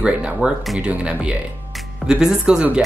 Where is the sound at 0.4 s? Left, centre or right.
Right.